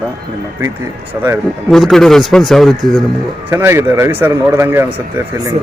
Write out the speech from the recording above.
ನಿಮ್ಮ ಪ್ರೀತಿ ಸದಾ ಇರಬೇಕು. ಒಂದ್ ಕಡೆ ರೆಸ್ಪಾನ್ಸ್ ಯಾವ ರೀತಿ ಇದೆ ನಿಮಗೂ? ಚೆನ್ನಾಗಿದೆ. ರವಿ ಸರ್ ನೋಡ್ದಂಗೆ ಅನಿಸುತ್ತೆ ಫೀಲಿಂಗ್.